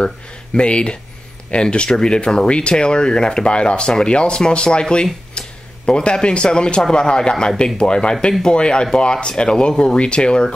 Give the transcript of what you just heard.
Made and distributed from a retailer. You're going to have to buy it off somebody else most likely. But with that being said, let me talk about how I got my big boy. My big boy I bought at a local retailer.